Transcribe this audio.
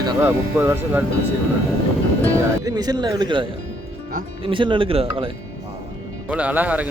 30 வருஷம் கழிச்சு. இது மிஷினில் இழுக்கிறதா? இது மிஷினில் இழுக்கிறதா வலை? எவ்வளோ அழகாக இருக்கு.